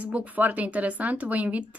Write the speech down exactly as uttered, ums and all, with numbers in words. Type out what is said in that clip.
Facebook foarte interesant, vă invit.